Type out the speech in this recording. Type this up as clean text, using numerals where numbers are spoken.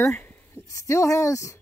Still has